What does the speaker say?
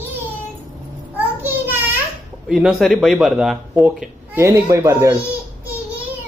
ಓಕೆನಾ? ಇನ್ನೊಂದ್ಸರಿ ಬೈಬಾರ್ದಾ? ಓಕೆ, ಏನಕ್ಕೆ ಬೈಬಾರ್ದು ಹೇಳು.